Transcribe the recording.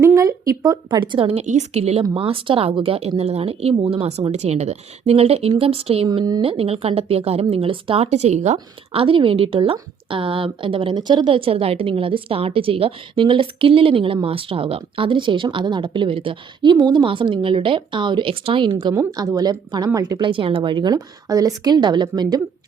നിങ്ങൾ ഇപ്പോൾ പഠിച്ചു തുടങ്ങിയ ഈ സ്കില്ലിൽ മാസ്റ്റർ ആകുക എന്നുള്ളതാണ് ഈ 3 മാസം കൊണ്ട് ചെയ്യേണ്ടത്. നിങ്ങളുടെ ഇൻകം സ്ട്രീമിന് നിങ്ങൾ കണ്ടെത്തിയ കാര്യം നിങ്ങൾ സ്റ്റാർട്ട് ചെയ്യുക. അതിന് വേണ്ടിയിട്ടുള്ള എന്താ പറയുന്നത്, ചെറുതായിട്ട് നിങ്ങളത് സ്റ്റാർട്ട് ചെയ്യുക. നിങ്ങളുടെ സ്കില്ലിൽ നിങ്ങൾ മാസ്റ്റർ ആവുക. അതിനുശേഷം അത് നടപ്പിൽ വരുത്തുക. ഈ 3 മാസം നിങ്ങളുടെ ആ ഒരു എക്സ്ട്രാ ഇൻകമും അതുപോലെ പണം മൾട്ടിപ്ലൈ ചെയ്യാനുള്ള വഴികളും അതുപോലെ സ്കിൽ ഡെവലപ്മെൻറ്റും.